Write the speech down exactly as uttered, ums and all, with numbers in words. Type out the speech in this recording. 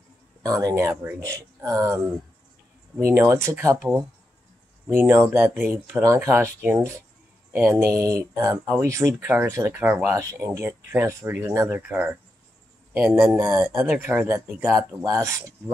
on an average. Um, we know it's a couple. We know that they put on costumes and they um, always leave cars at a car wash and get transferred to another car. And then the other car that they got, the last